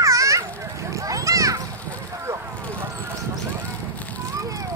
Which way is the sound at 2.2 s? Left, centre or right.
Right.